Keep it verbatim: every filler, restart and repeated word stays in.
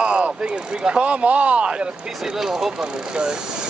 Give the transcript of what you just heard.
The thing is, we got, Come on! We got a pissy little hook on this, so.